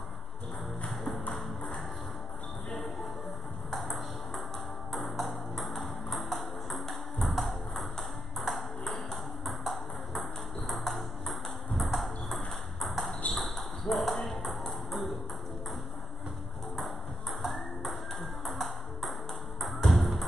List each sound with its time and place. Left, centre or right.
0.8 s music: centre
3.8 s ping: centre
6.9 s music: centre
8.4 s ping: centre
16.7 s ping: centre
19.9 s music: centre